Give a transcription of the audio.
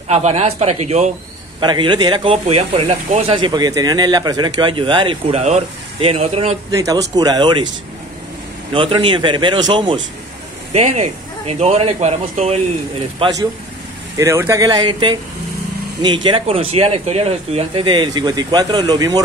Afanadas para que yo les dijera cómo podían poner las cosas y porque tenían la persona que iba a ayudar, el curador. Y nosotros no necesitamos curadores. Nosotros ni enfermeros somos. Déjenme, en 2 horas le cuadramos todo el espacio. Y resulta que la gente ni siquiera conocía la historia de los estudiantes del 54, lo mismo.